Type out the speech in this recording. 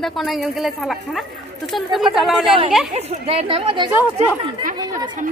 ᱚᱱᱟ ᱧᱮᱞ ᱜᱮᱞᱮ ᱪᱟᱞᱟᱜ ᱠᱟᱱᱟ᱾ ᱛᱚ ᱪᱚᱞᱚ ᱛᱚᱵᱮ ᱪᱟᱞᱟᱣ ᱞᱮᱱ ᱜᱮ᱾ ᱪᱚ, ᱪᱚ᱾